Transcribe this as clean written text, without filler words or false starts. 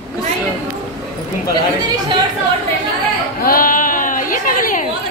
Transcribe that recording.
हुकुम पधारे। हाँ, ये कहाँ लिया है?